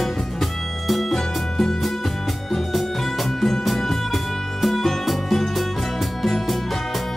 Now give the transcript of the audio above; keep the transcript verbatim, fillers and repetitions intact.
(no speech)